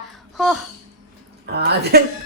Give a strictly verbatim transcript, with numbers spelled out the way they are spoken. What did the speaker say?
ഹോ. ആദ്യം.